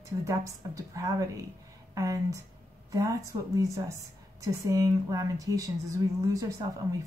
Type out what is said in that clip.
to the depths of depravity. And that's what leads us to saying Lamentations, as we lose ourselves and we